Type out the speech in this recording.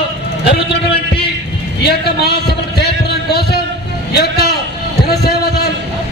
జరుగుతున్నటువంటి ఈ యొక్క మహాసభల జయప్రదం కోసం ఈ యొక్క జనసేవదళ్.